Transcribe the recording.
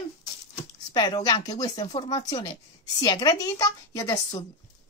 Spero che anche questa informazione sia gradita. Io adesso